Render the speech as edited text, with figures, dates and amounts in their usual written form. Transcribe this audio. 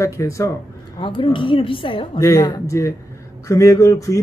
시작해서 아, 그런 기기는 비싸요? 네, 이제 금액을 구입.